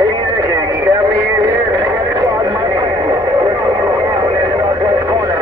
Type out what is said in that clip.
You got me in here. I got a clog, my friend. Down in the northwest corner.